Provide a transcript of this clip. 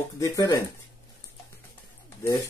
Diferente. Deixa.